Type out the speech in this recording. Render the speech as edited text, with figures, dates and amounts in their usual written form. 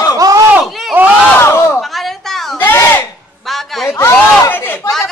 Oo! Oo! Pangalan ng tao? Hindi! Bagay? Pwede. Pwede.